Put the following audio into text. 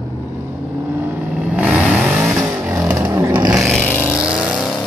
(no speech)